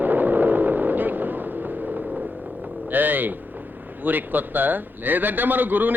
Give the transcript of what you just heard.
ఏయ్, ఊరికి కొత్త లేదంటే మన గురువుని.